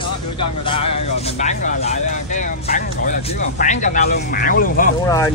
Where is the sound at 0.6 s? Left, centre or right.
Centre.